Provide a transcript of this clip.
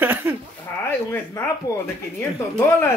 Ay, un Snapple de $500.